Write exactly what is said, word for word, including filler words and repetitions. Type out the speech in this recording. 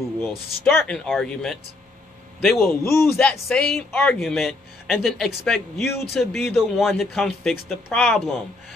Will start an argument. They will lose that same argument and then expect you to be the one to come fix the problem.